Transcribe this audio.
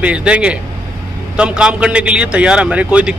भेज देंगे तो हम काम करने के लिए तैयार है, हमारे कोई दिक्कत।